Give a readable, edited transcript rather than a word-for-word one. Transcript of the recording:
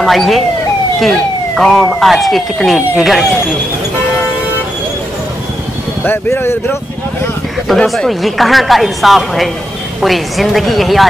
फरमाइए कि कौम आज की कितनी बिगड़ चुकी है। तो दोस्तों ये कहाँ का इंसाफ है? पूरी जिंदगी यही।